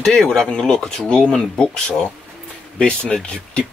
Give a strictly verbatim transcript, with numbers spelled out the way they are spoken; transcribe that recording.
Today we're having a look at a Roman bucksaw based on a